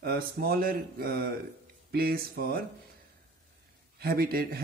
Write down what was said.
A smaller place for habitat.